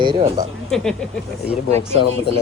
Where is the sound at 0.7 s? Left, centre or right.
Centre.